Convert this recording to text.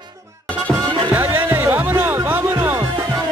Y ahí viene, y vámonos, vámonos.